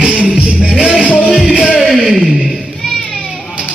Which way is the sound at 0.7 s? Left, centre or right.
Centre.